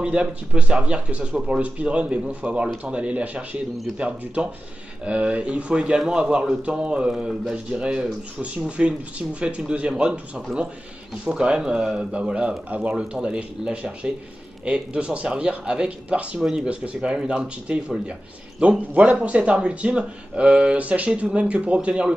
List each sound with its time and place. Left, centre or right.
0.0 s a man's voice: right